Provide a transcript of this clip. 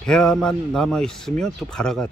배아만 남아 있으면 또 발화가.